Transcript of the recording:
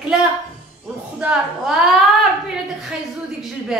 والخضار، وربي على داك خيزو ديك جلبان.